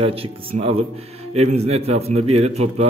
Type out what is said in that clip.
çıktısını alıp evinizin etrafında bir yere toprağa